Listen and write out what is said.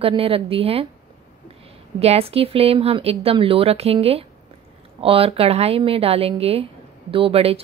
करने रख दी है। गैस की फ्लेम हम एकदम लो रखेंगे और कढ़ाई में डालेंगे 2 बड़े।